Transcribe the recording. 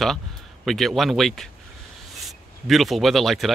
We get 1 week beautiful weather like today.